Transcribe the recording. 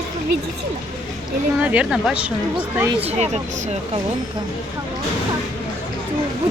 Победителя? Или Ну, наверное, бачу, стоїть этот, колонка. Колонка?